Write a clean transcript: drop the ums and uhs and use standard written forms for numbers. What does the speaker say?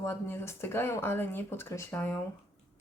Ładnie zastygają, ale nie podkreślają.